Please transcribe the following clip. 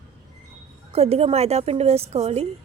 కొద్దిగా మైదాపిండి వేసుకోవాలి.